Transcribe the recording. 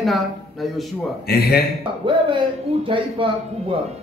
Na Yoshua. Ehe. Wewe u taifa kubwa.